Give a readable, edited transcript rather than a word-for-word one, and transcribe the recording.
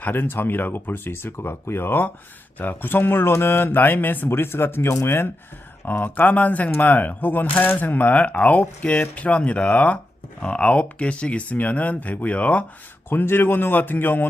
다른 점이라고 볼 수 있을 것 같고요. 자, 구성물로는 나인맨스 모리스 같은 경우엔 까만 색말 혹은 하얀 색말 9개 필요합니다. 9개씩 있으면 되고요. 곤질고누 같은 경우는